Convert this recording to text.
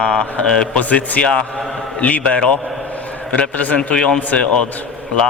Pozycja libero, reprezentujący od lat.